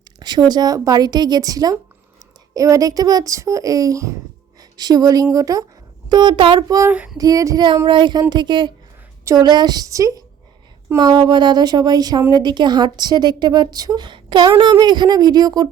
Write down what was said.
সোজা বাড়িতেই গেছিলাম। এবার দেখতে পাচ্ছ এই শিবলিঙ্গটা। তো তারপর ধীরে ধীরে আমরা এখান থেকে চলে আসছি। মা বাবা দাদা সবাই সামনের দিকে হাঁটছে দেখতে পাচ্ছ। কেননা আমি এখানে ভিডিও।